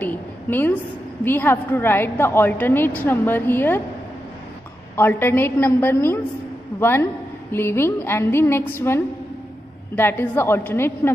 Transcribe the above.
Means we have to write the alternate number here. Alternate number means one leaving and the next one, that is the alternate number.